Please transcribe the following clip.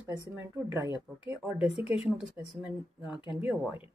Specimen to dry up, okay, or desiccation of the specimen can be avoided.